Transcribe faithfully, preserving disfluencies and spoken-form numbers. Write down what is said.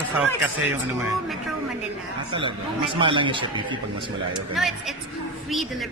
South kasi yung ano mo eh. Metro Manila. Ah, talaga? Mas mahal lang yung shipping fee pag mas malayo. No, it's it's free delivery.